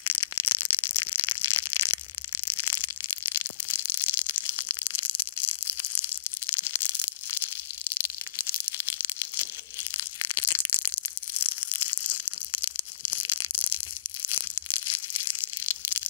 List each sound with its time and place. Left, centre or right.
0.0 s a sound: left
2.4 s crushing: left
11.3 s tearing: left
14.3 s crushing: left